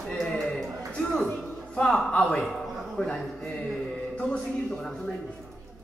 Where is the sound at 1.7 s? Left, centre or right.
Centre.